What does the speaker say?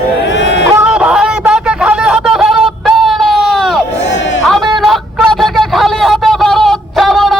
কোন ভাই তাকে খালি হাতে ফেরত দেয় না। আমি নকলা থেকে খালি হাতে ফেরত যাব না।